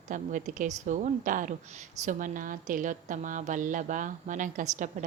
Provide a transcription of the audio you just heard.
వెతికేస్తూ ఉంటారు. సుమన, తిలోత్తమ, వల్లభ, మనం.